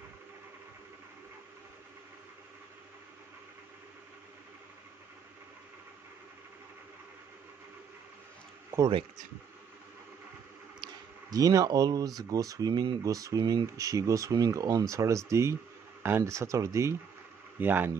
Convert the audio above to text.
Correct. Dina always go swimming, she goes swimming on Thursday and Saturday. يعني.